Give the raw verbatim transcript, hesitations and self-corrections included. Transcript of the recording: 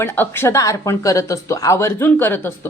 अक्षदा अर्पण करत असतो, आवर्जून करत असतो.